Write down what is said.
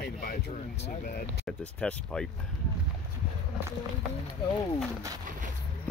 I need to buy a drone so bad. Got this test pipe. Oh.